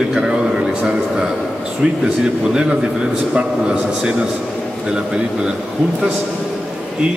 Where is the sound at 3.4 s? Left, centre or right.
Right.